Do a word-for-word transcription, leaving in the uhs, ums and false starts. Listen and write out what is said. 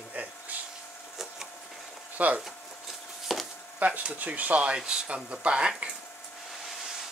X. So that's the two sides and the back.